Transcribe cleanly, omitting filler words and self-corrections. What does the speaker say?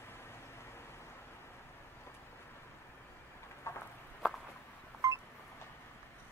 (no speech)